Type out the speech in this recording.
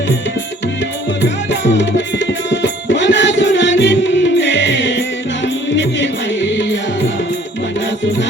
మనసున నిన్నే నమ్మితిమయ్యా, మనసున.